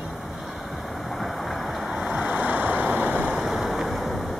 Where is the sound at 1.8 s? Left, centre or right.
Centre.